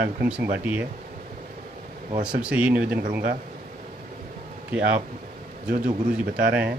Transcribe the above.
विक्रम सिंह भाटी है और सबसे ये निवेदन करूंगा कि आप जो जो गुरुजी बता रहे हैं।